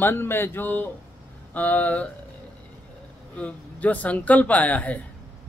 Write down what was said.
मन में जो संकल्प आया है।